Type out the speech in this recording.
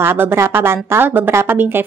Beberapa bantal, beberapa bingkai.